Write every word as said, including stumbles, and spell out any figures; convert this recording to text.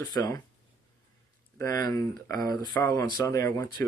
The film. Then uh, the following Sunday, I went to